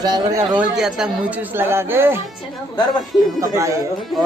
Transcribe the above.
Driver का role किया था मुँह लगा के। उनका भाई है।